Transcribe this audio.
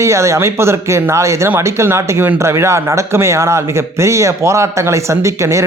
அதை அமைப்பதற்கு நாளைய தினம் அடிக்கல் நாட்டுகின்ற விழா நடக்குமே ஆனால் மிகப்பெரிய போராட்டங்களை சந்திக்க நேரிடும்.